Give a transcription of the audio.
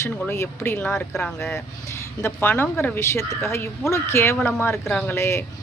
மனுஷங்களும் எப்படிலாம் இருக்கிறாங்க, இந்த பணங்கிற விஷயத்துக்காக இவ்வளோ கேவலமாக இருக்கிறாங்களே.